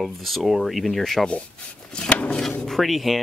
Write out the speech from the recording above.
Or even your shovel. Pretty handy.